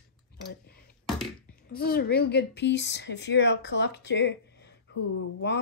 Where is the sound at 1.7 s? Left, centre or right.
Left.